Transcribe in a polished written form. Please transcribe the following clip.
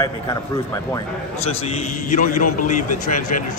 Me kind of proves my point. So you don't believe that transgender